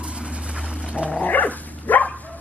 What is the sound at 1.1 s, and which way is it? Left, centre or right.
Dog, left.